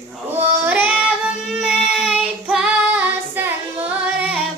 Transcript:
Whatever may pass and whatever.